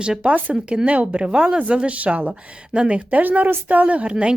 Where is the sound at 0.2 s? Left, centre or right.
Right.